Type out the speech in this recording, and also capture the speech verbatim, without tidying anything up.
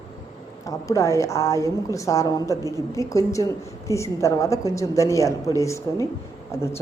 అప్పుడు ఆ ఎముకల సారం అంతా దిగిద్ది. కొంచెం తీసిన తర్వాత కొంచెం ధనియాల పొడి వేసుకొని అది.